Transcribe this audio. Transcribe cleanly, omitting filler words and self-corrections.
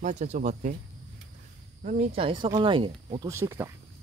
まーちゃん、ちょっと待って。まみーちゃん、餌がないね。落としてきた。